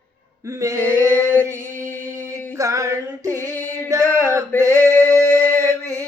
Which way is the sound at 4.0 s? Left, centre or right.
Left.